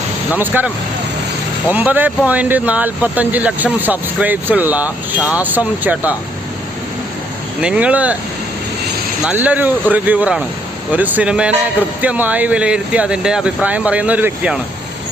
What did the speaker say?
നമസ്കാരം. 9.45 ലക്ഷം സബ്സ്ക്രൈബ്സ് ഉള്ള ഷാസം ചേട്ടാ, നിങ്ങൾ നല്ലൊരു റിവ്യൂവറാണ്. ഒരു സിനിമേനെ കൃത്യമായി വിലയിരുത്തി അതിന്റെ അഭിപ്രായം പറയുന്ന ഒരു വ്യക്തിയാണ്.